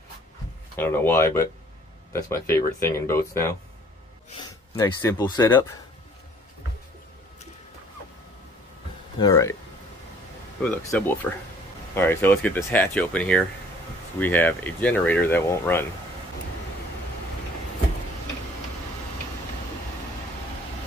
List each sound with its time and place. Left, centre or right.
0.7 s speech: centre
9.2 s speech: centre
10.6 s speech: centre